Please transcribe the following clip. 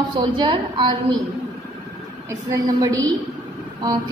Soldier, army. Exercise number D.